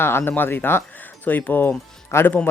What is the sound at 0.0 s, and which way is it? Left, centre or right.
Speech, left.